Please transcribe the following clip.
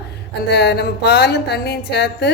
அந்த நம்ம பாலும் தண்ணியும் சேர்த்து.